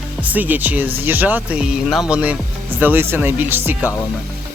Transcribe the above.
Сидячи з'їжджати, і нам вони здалися найбільш цікавими.